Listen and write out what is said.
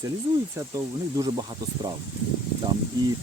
Спеціалізуються, то в них дуже багато страв. Там і